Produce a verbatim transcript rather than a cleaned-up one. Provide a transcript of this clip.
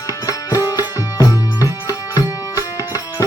(no speech)